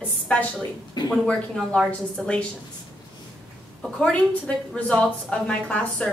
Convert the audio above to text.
Especially when working on large installations. According to the results of my class survey,